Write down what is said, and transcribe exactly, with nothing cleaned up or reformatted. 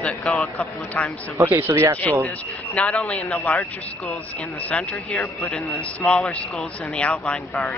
That go a couple of times a week. Okay, so the actual- English, not only in the larger schools in the center here, but in the smaller schools in the outlying barrios.